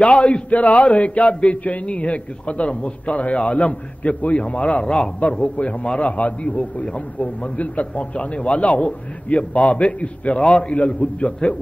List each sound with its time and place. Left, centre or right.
0.0 s a man's voice: left
4.8 s a man's voice: left